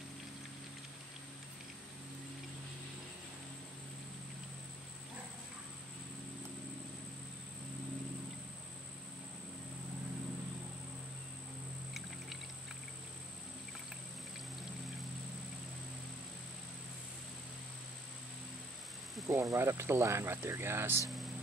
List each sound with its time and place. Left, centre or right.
19.2 s speech: right